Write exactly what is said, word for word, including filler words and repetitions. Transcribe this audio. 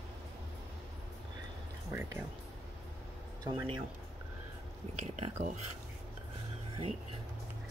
Where'd it go? It's on my nail. Let me get it back off. All right.